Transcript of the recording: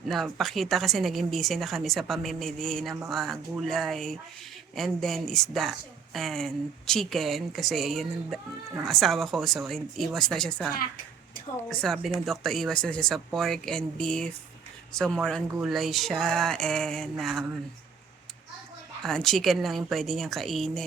Napakita kasi naging busy na kami sa pamimili ng mga gulay and then isda and chicken kasi yun ang ng asawa ko. So, iwas na siya sa, sabi ng doktor, iwas na siya sa pork and beef. So, more on gulay siya and chicken lang yung pwede niyang kainin.